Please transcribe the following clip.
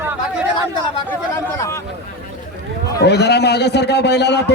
ओ जरा माग सारखा बैलाला.